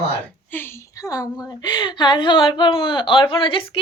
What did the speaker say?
আমার। আর অর্পণ হচ্ছে।